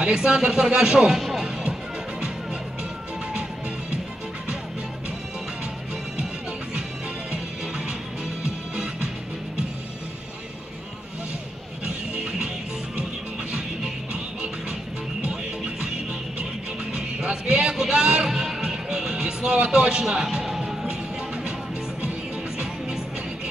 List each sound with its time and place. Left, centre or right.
0.0 s speech: centre
1.2 s music: centre
8.7 s music: centre
11.8 s music: centre
16.9 s music: centre